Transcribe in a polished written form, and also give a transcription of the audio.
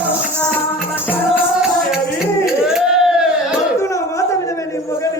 వద్దు, నా మాట వినవే, నీ మొగని.